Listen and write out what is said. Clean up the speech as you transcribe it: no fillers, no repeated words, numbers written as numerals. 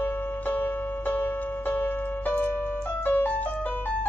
(no speech)